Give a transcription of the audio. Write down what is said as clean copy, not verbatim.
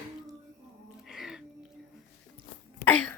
아휴.